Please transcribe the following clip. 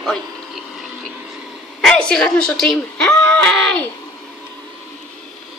אוי. היי, סירת משוטים! היי!